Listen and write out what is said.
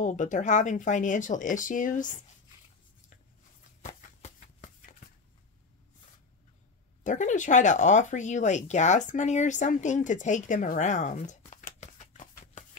But they're having financial issues. They're going to try to offer you like gas money or something to take them around.